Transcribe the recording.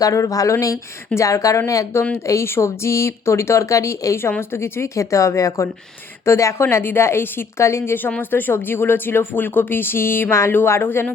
কারোর ভালো নেই, যার কারণে একদম এই সবজি তরিতরকারি এই সমস্ত কিছুই খেতে হবে এখন। তো দেখো না দিদা এই শীতকালীন যে সমস্ত সবজিগুলো ছিল, ফুলকপি, শিম, আলু, আরও যেন।